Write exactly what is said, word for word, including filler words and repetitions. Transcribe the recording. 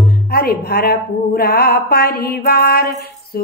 अरे भरा पूरा परिवार।